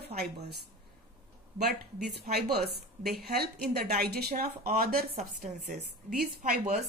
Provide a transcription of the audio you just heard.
Fibers. But these fibers, they help in the digestion of other substances. These fibers.